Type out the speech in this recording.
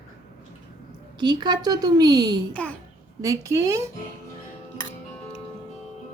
কি খাচ্ছ তুমি? দেখি।